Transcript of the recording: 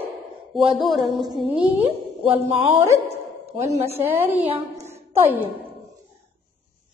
ودور المسنين والمعارض والمشاريع. طيب.